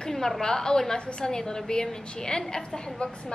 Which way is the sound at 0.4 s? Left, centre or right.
Left.